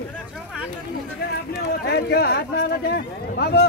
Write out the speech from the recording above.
त्यो हात। बाबु।